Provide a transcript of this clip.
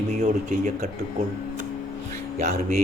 வலிமையோடு செய்ய கற்றுக்கொள். யாருமே.